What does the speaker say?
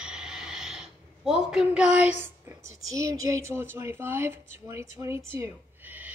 Welcome, guys, to TMJ 1225 2022.